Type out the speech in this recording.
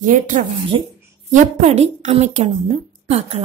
ஏற்றவாறு எப்படி அமைக்கணும்னு பார்க்கலாம்.